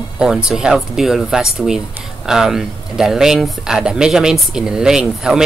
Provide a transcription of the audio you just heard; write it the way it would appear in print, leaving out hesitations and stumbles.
on. So you have to be well versed with the length, the measurements in length, how many.